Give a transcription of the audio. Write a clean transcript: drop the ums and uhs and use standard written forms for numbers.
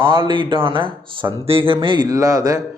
சாலிடான சந்தேகமே இல்லாத.